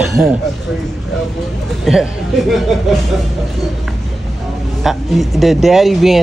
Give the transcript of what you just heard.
Yeah. The daddy being